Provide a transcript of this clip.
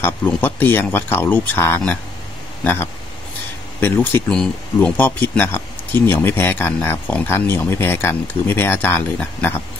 ครับหลวงพ่อเตียงวัดเขารูปช้างนะครับ เป็นลูกศิษย์หลวงพ่อพิษนะครับ ที่เหนียวไม่แพ้กันนะครับ ของท่านเหนียวไม่แพ้กัน คือไม่แพ้อาจารย์เลยนะครับ